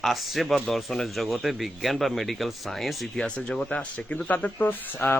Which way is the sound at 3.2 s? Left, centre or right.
Centre.